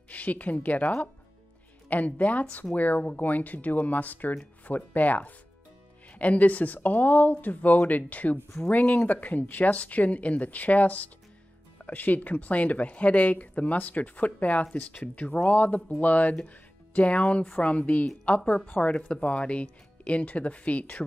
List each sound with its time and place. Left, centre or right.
0.1 s speech: left